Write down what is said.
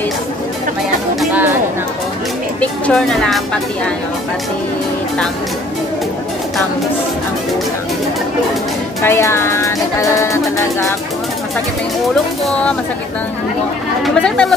May ano, naka, ano na ako. Picture na lang, pati ano, pati thumbs ang kulang. Kaya nag-alala na talaga ako. Masakit na yung ulo ko, masakit na.